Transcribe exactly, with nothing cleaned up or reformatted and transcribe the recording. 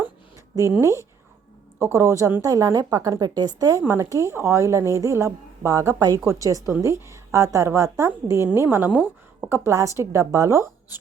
దీన్ని ఒక రోజంతా ఇలానే పక్కన పెట్టేస్తే మనకి ఆయిల్ అనేది ఇలా బాగా పైకి వచ్చేస్తుంది. ఆ తర్వాత దీన్ని మనము ఒక ప్లాస్టిక్ డబ్బాలో.